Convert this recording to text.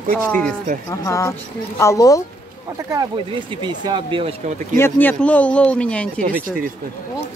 Такой 400. Ага. А лол? Вот такая будет 250, белочка, вот такие. Нет, нет, лол меня интересует. Тоже 400.